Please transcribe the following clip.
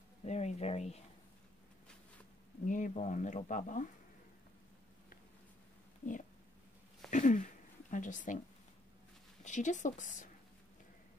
Very, very newborn little Bubba. Yep. I just think she just looks.